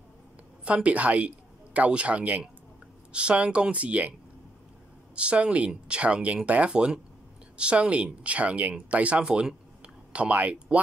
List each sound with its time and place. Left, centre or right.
0.8 s a man's voice: right
5.1 s speech: centre